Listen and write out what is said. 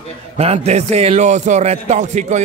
Antes celoso, retóxico.